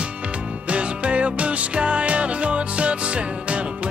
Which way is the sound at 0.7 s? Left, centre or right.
Right.